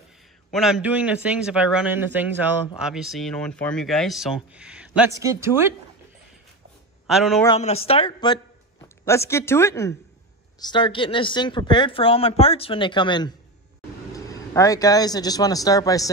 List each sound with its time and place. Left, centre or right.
0.5 s speech: centre
7.1 s speech: centre
7.4 s a man's voice: left